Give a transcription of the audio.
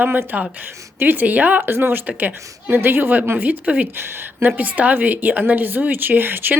Саме так. Дивіться, я знову ж таки не даю вам відповідь на підставі і аналізуючи, чи